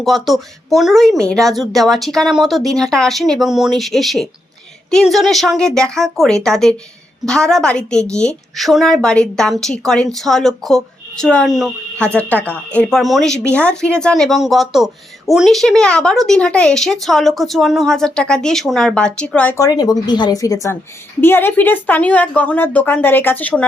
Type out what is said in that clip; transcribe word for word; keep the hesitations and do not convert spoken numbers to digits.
গত পনেরোই মে রাজুর দেওয়া ঠিকানা মতো দিনহাটা আসেন এবং মনীষ এসে তিনজনের সঙ্গে দেখা করে তাদের ভাড়া বাড়িতে গিয়ে সোনার বাড়ির দাম ঠিক করেন ছ লক্ষ চুয়ান্ন হাজার টাকা। এরপর মনীষ বিহার ফিরে যান এবং গত উনিশে মে আবারও দিনহাটায় এসে ছ লক্ষ চুয়ান্ন হাজার টাকা দিয়ে সোনার বারটি ক্রয় করেন এবং বিহারে ফিরে যান। বিহারে ফিরে স্থানীয় এক গহনার দোকানদারের কাছে সোনার।